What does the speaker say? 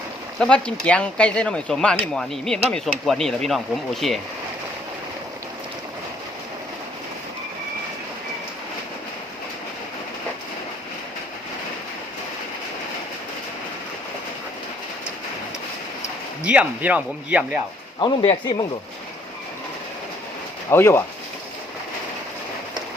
สัมผัสกินแกงไก่ใส่หน่อไม้ส้มมามีหม้อนี่ มีหน่อไม้ส้มขวดนี่แหละพี่น้องผม โอเค เยี่ยมพี่น้องผม เยี่ยมแล้ว เอาหนุ่มแบกซิมึงดู เอาอยู่บ่